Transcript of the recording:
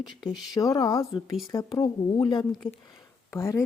Щоразу після прогулянки, перед.